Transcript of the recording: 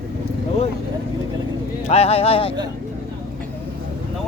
हाय हाय हाय हाय.